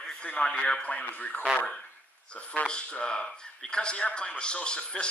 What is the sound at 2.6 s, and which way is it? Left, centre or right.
A man's voice, centre.